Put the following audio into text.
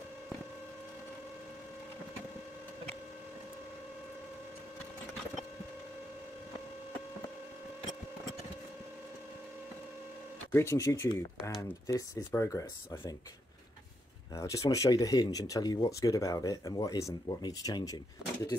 Greetings YouTube, and this is progress, I think. I just want to show you the hinge and tell you what's good about it and what isn't, what needs changing. The